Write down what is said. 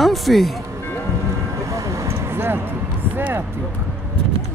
אמפי. זה התיק, זה התיק.